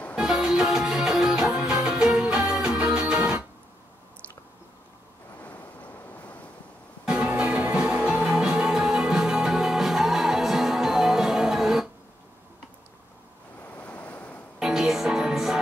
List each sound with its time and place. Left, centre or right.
0.1 s music: centre
5.4 s vehicle: left
7.1 s music: centre
13.7 s waves: left
14.6 s music: centre